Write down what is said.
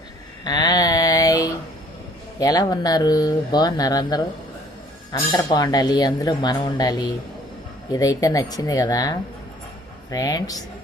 Hi, ఎలా ఉన్నారు? బాగున్నారు అందరూ? అందరు బాగుండాలి, అందులో మనం ఉండాలి. ఇదైతే నచ్చింది కదా ఫ్రెండ్స్.